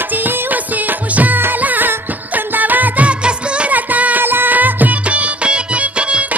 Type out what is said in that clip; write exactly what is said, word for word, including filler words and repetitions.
چې اوسې خوشاله، کړم دا واده کس کوره تاله.